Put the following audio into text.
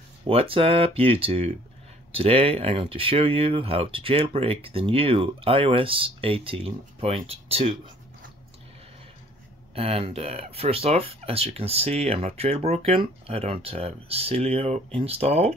What's up, YouTube? Today I'm going to show you how to jailbreak the new iOS 18.2. And first off, as you can see, I'm not jailbroken. I don't have Sileo installed.